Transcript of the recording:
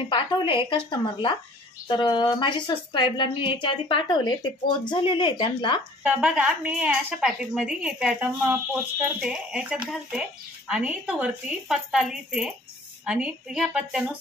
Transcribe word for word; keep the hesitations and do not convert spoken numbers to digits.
पाठवले कस्टमरला, तर माझे सबस्क्राईबला मी याच्या आधी पाठवले, ते पोच झालेले आहे त्यांना. तर बघा, मी अशा पॅकेटमध्ये हे पॅटर्न पोच करते, याच्यात घालते आणि इथं वरती पत्ता लिहिते आणि ह्या पत्त्यानुसार.